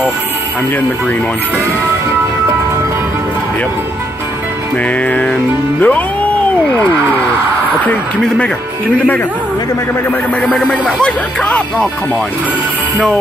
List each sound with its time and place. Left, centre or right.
4.8 s music: left
10.4 s speech: centre